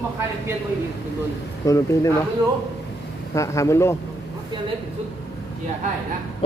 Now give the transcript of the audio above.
บ่ใครได้เปลี่ยนมาอีกเป็นโดน โดนไปนึงเนาะ 50,000 โล 50,000 โล เขาเปลี่ยนเลยเป็นชุดเกียร์ให้นะ